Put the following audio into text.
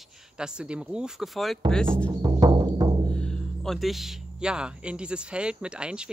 Dass du dem Ruf gefolgt bist und dich ja in dieses Feld mit einschwingst.